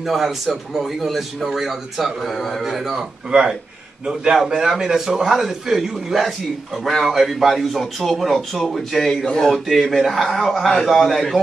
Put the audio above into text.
Know how to self-promote. He gonna let you know right off the top, like, I did it all. Right. No doubt, man. I mean, so how does it feel? You actually around everybody who's on tour, went on tour with Jay, the whole thing, man. How's all that going?